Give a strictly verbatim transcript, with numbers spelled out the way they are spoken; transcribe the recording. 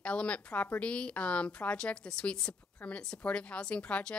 Element Property um, project, the Suite Sup- Permanent Supportive Housing Project.